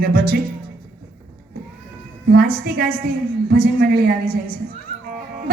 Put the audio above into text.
ને પછી વાજતી ગાજતી ભજન મંડળી આવી જાય છે.